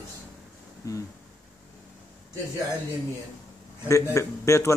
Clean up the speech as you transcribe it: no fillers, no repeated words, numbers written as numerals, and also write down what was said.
ترجع على اليمين. بيت.